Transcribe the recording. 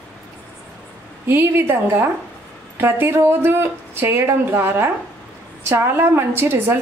ఈ విధంగా ప్రతిరోజు చేయడం ద్వారా చాలా మంచి రిజల్ట్.